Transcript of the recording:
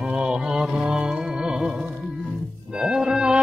바람.